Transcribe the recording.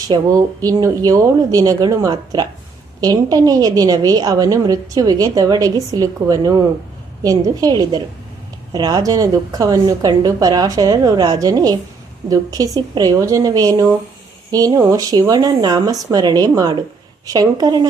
ಆಯುಷ್ಯವು ಇನ್ನು 7 ದಿನಗಳು ಮಾತ್ರ. ಎಂಟನೆಯ ದಿನವೇ ಅವನು ಮೃತ್ಯುವಿಗೆ ದವಡೆಗೆ ಸಿಲುಕುವನು ಎಂದು ಹೇಳಿದರು. ರಾಜನ ದುಃಖವನ್ನು ಕಂಡು ಪರಾಶರರು, ರಾಜನೇ, ದುಃಖಿಸಿ ಪ್ರಯೋಜನವೇನು? ನೀನು ಶಿವನ ನಾಮಸ್ಮರಣೆ ಮಾಡು. ಶಂಕರನ.